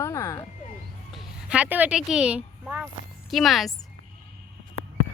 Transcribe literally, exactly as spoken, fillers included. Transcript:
না। হাতে ওটা কি? মাছ। কি মাছ?